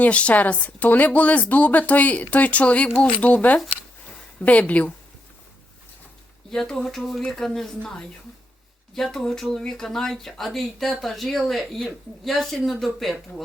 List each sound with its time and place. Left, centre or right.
0.0 s speech: left
6.5 s a woman's voice: centre